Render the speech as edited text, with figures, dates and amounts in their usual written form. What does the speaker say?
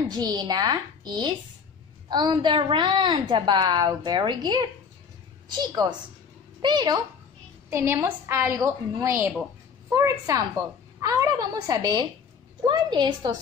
Gina is on the roundabout. Very good. Chicos, pero tenemos algo nuevo. For example, ahora vamos a ver cuál de estos.